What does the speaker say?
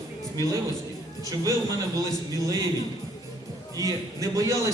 Сміливості, щоб ви у мене були сміливі і не боялися.